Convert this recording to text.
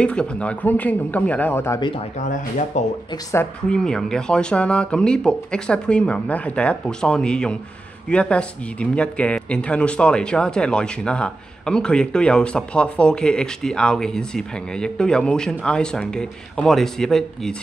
嘅頻道係 Chrome King，咁今日咧我帶俾大家咧係一部 XZ Premium 嘅開箱啦。咁呢部 XZ Premium 咧係第一部 Sony 用 UFS 2.1嘅 internal storage 啦，即係內存啦嚇。咁佢亦都有 support 4K HDR 嘅顯示屏嘅，亦都有 Motion Eye 相機。咁我哋事不宜遲。